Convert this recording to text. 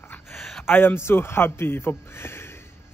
I am so happy for.